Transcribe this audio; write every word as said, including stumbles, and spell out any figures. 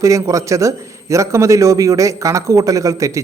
കുറച്ചത് ഇറക്കുമതി ലോബിയുടെ കണക്കുകൂട്ടലുകൾ തെറ്റിച്ചു.